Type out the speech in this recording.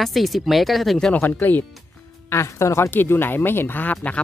40 เมตรก็จะถึงถนนคอนกรีต อ่ะถนนคอนกรีตอยู่ไหนไม่เห็นภาพนะครับ